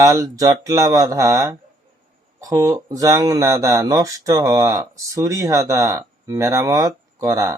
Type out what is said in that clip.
জটলা বাঁধা, খোজাংনাদা নষ্ট হওয়া, সুরিহাদা মেরামত করা।